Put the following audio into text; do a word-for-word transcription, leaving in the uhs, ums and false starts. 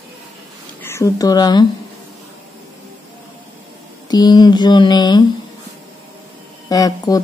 সুতরাং তিনজনে একত্রে।